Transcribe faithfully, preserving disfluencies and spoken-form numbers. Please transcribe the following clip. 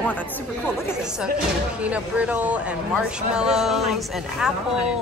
Oh, that's super cool. Look at this. So cute. Peanut brittle and marshmallows and apple.